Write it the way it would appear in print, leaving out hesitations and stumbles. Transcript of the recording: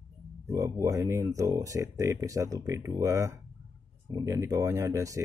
Dua buah ini untuk CT P1 P2, kemudian di bawahnya ada